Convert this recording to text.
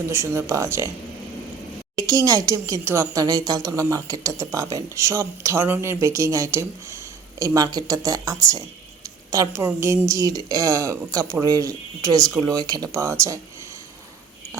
সুন্দর সুন্দর পাওয়া যায়। বেকিং আইটেম কিন্তু আপনারা এই তালতলা মার্কেটটাতে পাবেন। সব ধরনের বেকিং আইটেম এই মার্কেটটাতে আছে। তারপর গেঞ্জির কাপড়ের ড্রেসগুলো এখানে পাওয়া যায়।